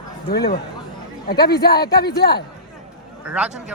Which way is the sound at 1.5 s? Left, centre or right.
Left.